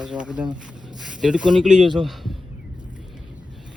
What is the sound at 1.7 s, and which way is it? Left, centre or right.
Speech, right.